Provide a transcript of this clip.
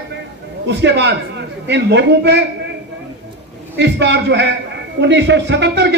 उसके बाद इन लोगों पे इस बार जो है 1977 के।